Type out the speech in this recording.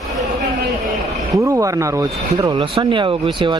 ગુરુવારના રોજ મિત્રો લસણની આવક વિશે વાત.